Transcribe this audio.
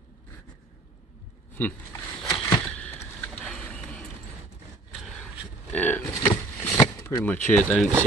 And pretty much it. I didn't see